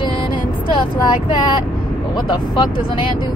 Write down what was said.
And stuff like that. But what the fuck does an ant do?